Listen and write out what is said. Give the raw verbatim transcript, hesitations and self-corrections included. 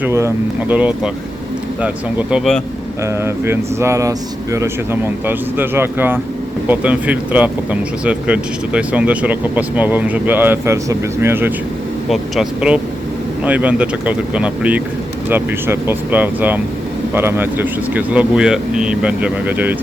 O dolotach. Tak, są gotowe, e, więc zaraz biorę się za montaż zderzaka, potem filtra, potem muszę sobie wkręcić tutaj sondę szerokopasmową, żeby A F R sobie zmierzyć podczas prób. No i będę czekał tylko na plik, zapiszę, posprawdzam, parametry wszystkie zloguję i będziemy wiedzieli, co.